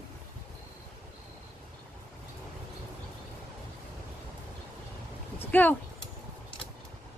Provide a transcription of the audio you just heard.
Let's go.